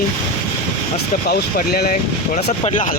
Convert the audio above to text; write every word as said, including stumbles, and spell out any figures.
मस्त पाऊस पडलेला आहे, थोडासाच पडला. हलका.